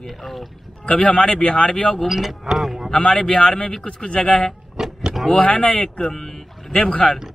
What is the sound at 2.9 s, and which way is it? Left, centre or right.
Speech, centre.